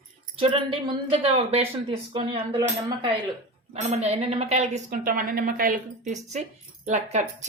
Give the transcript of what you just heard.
చూడండి, ముందుగా ఒక బేషన్ తీసుకొని అందులో నిమ్మకాయలు, మనం ఎన్ని నిమ్మకాయలు తీసుకుంటాం అన్ని నిమ్మకాయలు తీసి ఇలా కట్.